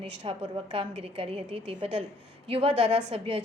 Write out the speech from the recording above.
નિષ્ઠાપૂર્વક કામગીરી કરી હતી, તે બદલ યુવા ધારાસભ્ય.